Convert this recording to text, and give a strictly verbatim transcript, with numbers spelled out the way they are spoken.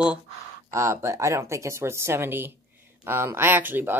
Uh, but I don't think it's worth seventy. Um, I actually bought